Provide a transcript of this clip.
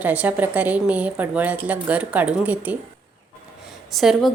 अशा प्रकारे मी हे पडवळातला गर काढून घेते. सर्व.